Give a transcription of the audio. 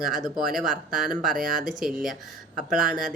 അതുപോലെ വർത്താനം പറയാതെ ചെല്ലുക. അപ്പോഴാണ്.